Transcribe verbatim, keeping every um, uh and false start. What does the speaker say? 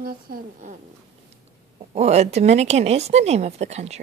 Well, Dominican is the name of the country.